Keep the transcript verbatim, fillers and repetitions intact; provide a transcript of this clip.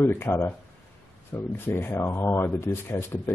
The cutter so we can see how high the disc has to be.